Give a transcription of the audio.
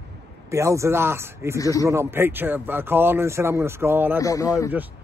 Bielsa's ass if he just run on pitch at a corner and said, I'm going to score. I don't know. It was just.